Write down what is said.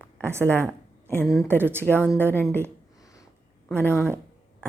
అసలు ఎంత రుచిగా ఉందోనండి. మనం.